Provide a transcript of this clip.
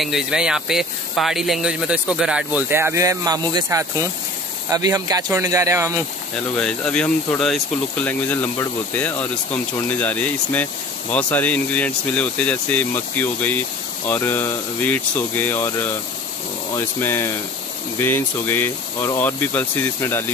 Language में। यहाँ पे पहाड़ी लैंग्वेज में तो इसको गराट बोलते हैं। अभी मैं मामू के साथ हूँ। अभी हम क्या छोड़ने जा रहे हैं मामू? हेलो गाइस, अभी हम थोड़ा इसको लोकल लैंग्वेज में लंबड़ बोलते हैं और इसको हम छोड़ने जा रहे हैं। इसमें बहुत सारे इंग्रेडिएंट्स मिले होते हैं, जैसे मक्की हो गई और वीट्स हो गए और इसमें ग्रेन्स हो गए और भी पल्सेस इसमें डाली।